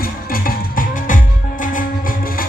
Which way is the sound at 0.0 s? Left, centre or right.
Left.